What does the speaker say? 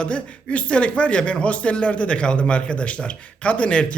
Üstelik var ya, ben hostellerde de kaldım arkadaşlar. Kadın erkek.